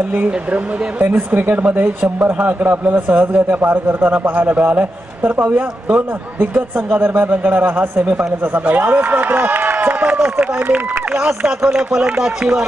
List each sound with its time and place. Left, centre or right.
0.1 s speech: right
1.0 s a man's voice: right
3.2 s a man's voice: right
8.0 s speech: right
8.6 s a man's voice: right
11.2 s speech: centre